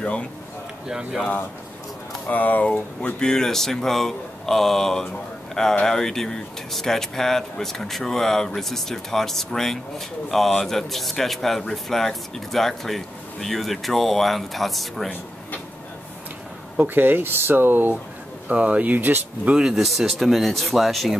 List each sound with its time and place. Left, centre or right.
2.2 s speech: left
3.2 s speech: centre
16.7 s speech: right
18.5 s speech: right
18.9 s speech: right
19.7 s speech: centre